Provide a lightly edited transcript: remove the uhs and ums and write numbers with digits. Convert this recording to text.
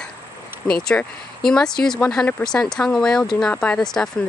Nature. You must use 100% tung oil. Do not buy the stuff from the